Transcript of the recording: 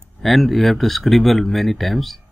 And you have to scribble many times.